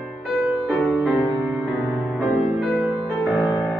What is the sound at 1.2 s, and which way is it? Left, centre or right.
Music, centre.